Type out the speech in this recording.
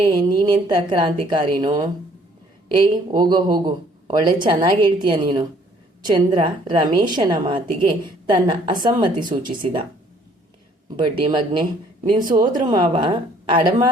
ನೀನೆಂಥ ಕ್ರಾಂತಿಕಾರಿನೋ? ಏಯ್ ಹೋಗೋ ಹೋಗು, ಒಳ್ಳೆ ಚೆನ್ನಾಗಿ ಹೇಳ್ತೀಯ ನೀನು. ಚಂದ್ರ ರಮೇಶನ ಮಾತಿಗೆ ತನ್ನ ಅಸಮ್ಮತಿ ಸೂಚಿಸಿದ. ಬಡ್ಡಿ ಮಗ್ನೆ, ನಿನ್ ಸೋದ್ರ ಮಾವ.